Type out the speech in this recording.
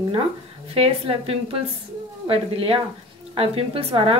ஃபேஸில் பிம்பிள்ஸ் வருது இல்லையா, அது பிம்பிள்ஸ் வராமல்.